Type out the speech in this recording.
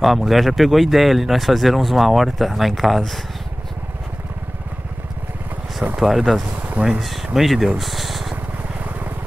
Ó, a mulher já pegou a ideia ali, nós fazermos uma horta lá em casa. Santuário das Mães, Mãe de Deus.